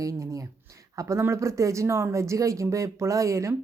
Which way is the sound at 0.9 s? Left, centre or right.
Right.